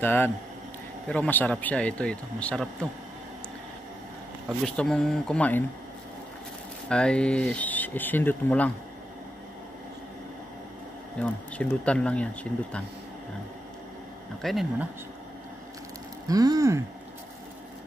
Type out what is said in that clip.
Pero masarap siya. Ito. Masarap to. Pag gusto mong kumain, ay isindot mo lang. Yun, sindutan lang yan, sindutan. Yan. Kainin mo na.